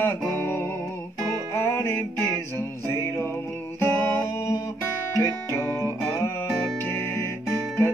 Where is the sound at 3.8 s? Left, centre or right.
Left.